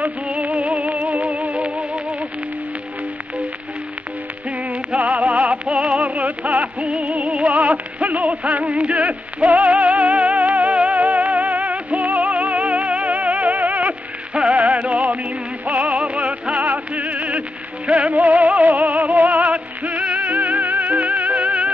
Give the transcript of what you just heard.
In la porta tua lo sangue e non mi importa se che moro a.